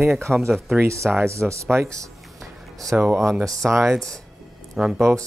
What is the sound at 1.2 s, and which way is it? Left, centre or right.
Speech, right.